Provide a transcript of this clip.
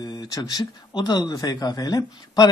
Çakışık. O da FKF ile.